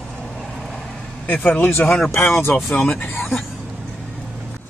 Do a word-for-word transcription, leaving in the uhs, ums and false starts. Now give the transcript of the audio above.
If I lose a hundred pounds, I'll film it.